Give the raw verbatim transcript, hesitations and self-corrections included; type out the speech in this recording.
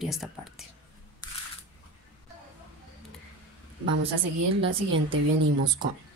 Esta parte. Vamos a seguir la siguiente, venimos con.